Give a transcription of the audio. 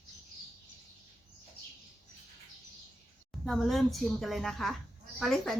เรามาเริ่มชิมกันเลยนะคะปลาเล็กใส่